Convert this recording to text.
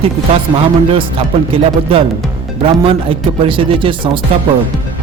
विकास महामंडळ स्थापन केल्याबद्दल ब्राह्मण ऐक्य परिषदेचे संस्थापक.